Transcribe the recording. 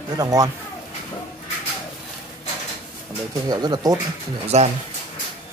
Rất là ngon. Đấy, thương hiệu rất là tốt, thương hiệu Gian.